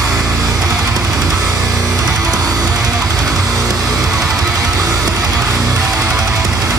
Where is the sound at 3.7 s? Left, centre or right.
Right.